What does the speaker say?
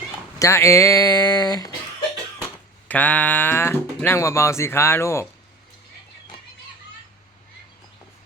จ้าเอ ค่ะ นั่งเบาๆสิคะลูก